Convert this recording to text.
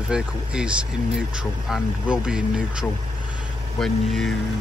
The vehicle is in neutral and will be in neutral when you